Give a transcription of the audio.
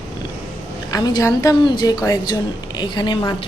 আমি জানতাম যে কয়েকজন এখানে মাত্র।